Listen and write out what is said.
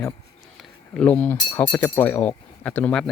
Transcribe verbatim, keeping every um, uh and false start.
ครับ ลมเขาก็จะปล่อยออกอัตโนมัติ